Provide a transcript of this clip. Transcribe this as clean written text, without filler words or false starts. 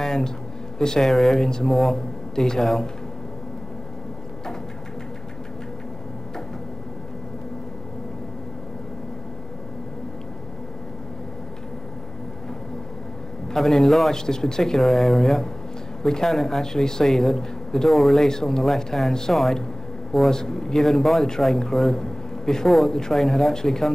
This area into more detail. Having enlarged this particular area, we can actually see that the door release on the left hand side was given by the train crew before the train had actually come.